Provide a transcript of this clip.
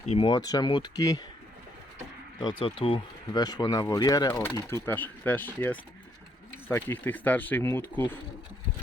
I młodsze młódki. To, co tu weszło na wolierę. O, i tu też jest z takich tych starszych młódków.